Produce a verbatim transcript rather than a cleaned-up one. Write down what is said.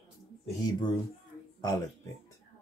The Hebrew Aleph Bet.